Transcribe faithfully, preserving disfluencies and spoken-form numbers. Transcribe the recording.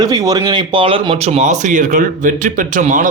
கல்வி ஒருங்கிணைப்பாளர் மற்றும் ஆசிரியர்கள் வெற்றி பெற்ற மாணவ.